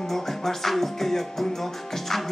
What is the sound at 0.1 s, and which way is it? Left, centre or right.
Music, centre.